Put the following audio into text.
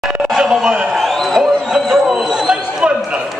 Gentlemen, boys and girls, statesmen,